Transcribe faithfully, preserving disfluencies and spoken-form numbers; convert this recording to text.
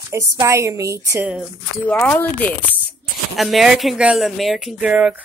inspired me to do all of this. American Girl, American Girl.